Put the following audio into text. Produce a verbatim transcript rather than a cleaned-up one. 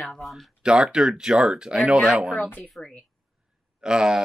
Of them. Doctor Jart. I know that one. Cruelty free. Uh,